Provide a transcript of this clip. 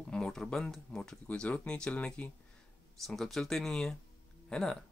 Motor बंद, motor की कोई ज़रूरत नहीं चलने की, संकल्प चलते नहीं है, है ना।